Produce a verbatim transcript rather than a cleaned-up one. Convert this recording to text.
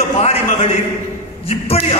பாரி மகளிர் இப்படி.